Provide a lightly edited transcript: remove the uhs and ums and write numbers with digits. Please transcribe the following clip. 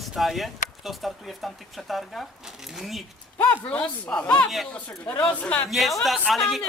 Staje. Kto startuje w tamtych przetargach? Nikt. Pawlus, Nie. Rozmawiałam z Ale niech panem.